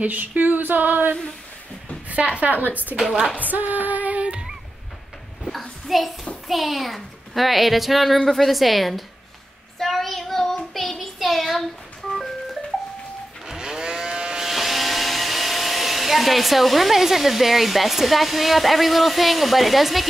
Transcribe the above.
His shoes on. Fat Fat wants to go outside. Oh, this sand. All right, Ada, turn on Roomba for the sand. Sorry, little baby sand. Okay, so Roomba isn't the very best at vacuuming up every little thing, but it does make